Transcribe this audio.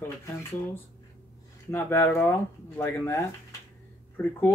Colored pencils. Not bad at all. I'm liking that. Pretty cool.